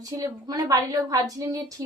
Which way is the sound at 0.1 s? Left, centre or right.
Right.